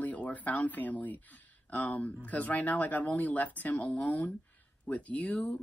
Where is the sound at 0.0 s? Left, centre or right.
Left.